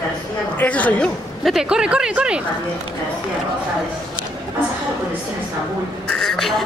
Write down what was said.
Ese soy yo. Vete, corre, corre, corre.